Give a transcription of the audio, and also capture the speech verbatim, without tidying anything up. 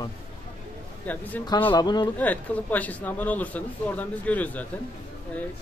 Ya bizim Kanala abone olup Evet, Kılık Bahçesi'ne abone olursanız oradan biz görüyoruz zaten. Ee,